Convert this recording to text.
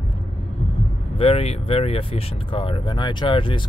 Very, very efficient car. When I charge this